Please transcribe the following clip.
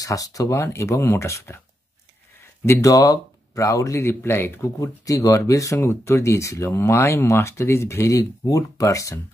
স্বাস্থ্যবান এবং মোটাসোটা। The dog proudly replied, কুকুরটি গর্বের সঙ্গে উত্তর দিয়েছিল, my master is very good person.